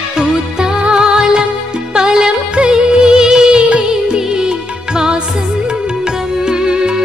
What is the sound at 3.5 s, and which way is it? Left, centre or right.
Music, right.